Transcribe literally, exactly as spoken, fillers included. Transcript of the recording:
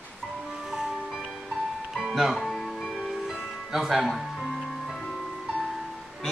No. No family.